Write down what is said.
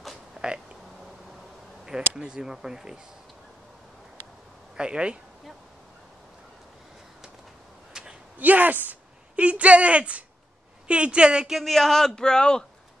Alright. Here, let me zoom up on your face. Alright, you ready? Yep. Yes! He did it! He did it! Give me a hug, bro!